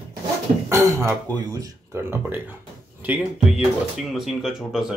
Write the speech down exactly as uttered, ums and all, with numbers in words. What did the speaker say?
आपको यूज करना पड़ेगा। ठीक है, तो ये वॉशिंग मशीन का छोटा सा।